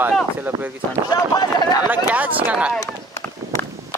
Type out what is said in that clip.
சில பேருக்கு சான்ஸ். நல்லா கேட்சுங்க.